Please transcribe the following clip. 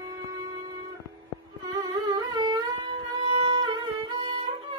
(no speech)